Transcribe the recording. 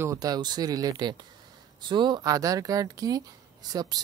होता है उससे रिलेटेड। सो आधार कार्ड की सबसे।